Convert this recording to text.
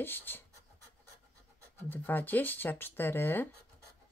24.